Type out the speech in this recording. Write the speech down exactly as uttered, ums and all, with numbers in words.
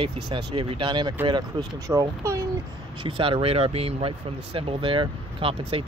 Safety sensor. You have your dynamic radar cruise control. Boing! Shoots out a radar beam right from the symbol there. Compensate.